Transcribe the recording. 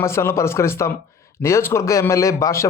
సమస్యలను పరిష్కరిస్తాం. నియోజకవర్గ ఎమ్మెల్యే భాష్యం.